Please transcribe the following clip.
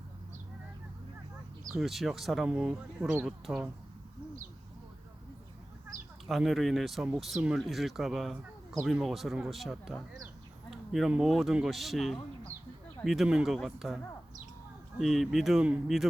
그 지역 사람으로부터 아내로 인해서 목숨을 잃을까봐 겁이 먹어서 그런 것이었다. 이런 모든 것이 믿음인 것 같다. 이 믿음.